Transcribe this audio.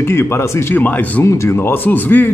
Aqui para assistir mais um de nossos vídeos.